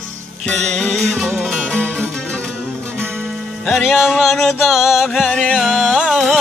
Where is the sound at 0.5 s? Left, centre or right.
Centre.